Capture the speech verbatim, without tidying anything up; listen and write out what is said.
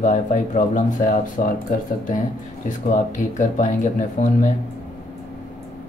Wifi problems है आप solve कर सकते हैं, जिसको आप ठीक कर पाएंगे अपने फ़ोन में।